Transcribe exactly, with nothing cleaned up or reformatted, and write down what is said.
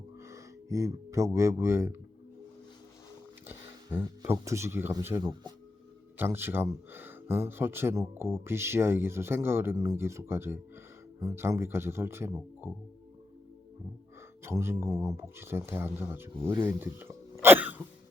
이 벽 외부에 예? 벽투시기 감시해놓고 장치 감 어? 설치해놓고 비씨아이 기술, 생각을 읽는 기술까지 어? 장비까지 설치해놓고 어? 정신건강복지센터에 앉아가지고 의료인들이.